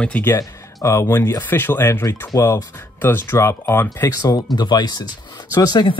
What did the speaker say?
To get when the official Android 12 does drop on Pixel devices. So the second